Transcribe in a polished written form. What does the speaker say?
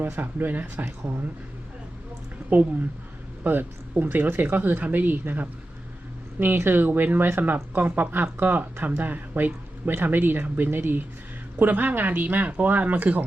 รศัพท์ด้วยนะ สายคล้อง ปุ่มเปิดปุ่มเสียงลดเสียงก็คือทำได้ดีนะครับ นี่คือเว้นไว้สำหรับกล้อง pop-up ก็ทำได้ไว้ทำได้ดีนะครับ เว้นได้ดี คุณภาพงานดีมาก เพราะว่ามันคือของ